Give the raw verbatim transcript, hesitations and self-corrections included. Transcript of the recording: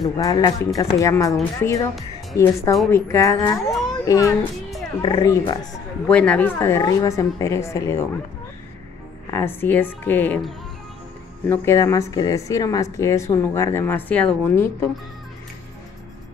Lugar, la finca se llama Don Fido y está ubicada en Rivas, Buenavista de Rivas, en Pérez Zeledón. Así es que no queda más que decir, más que es un lugar demasiado bonito.